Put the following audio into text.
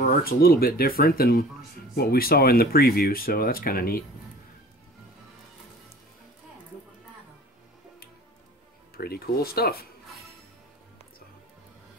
Art's a little bit different than what we saw in the preview, so that's kind of neat. Pretty cool stuff.